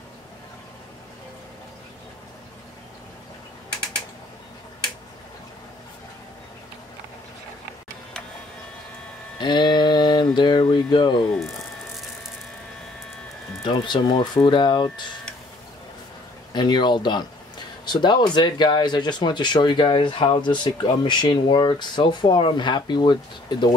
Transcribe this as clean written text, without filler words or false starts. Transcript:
And there we go. Dump some more food out, and you're all done. So that was it, guys. I just wanted to show you guys how this machine works. So far, I'm happy with the way.